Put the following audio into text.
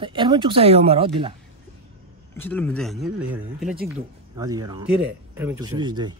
ཨེར་ཕོན་བཅུག་ས་ཡོད་མ་རེད་འདི་ལ། ཅི་དེ་ལ་མི་འདུག་ངས་འདི་ལ་ཡོད་རེད། འདི་ལ་གཅིག་འདུག་ང་དེ་ཡོད་རང་། འདི་རེད་ཨེར་ཕོན་བཅུག་ས།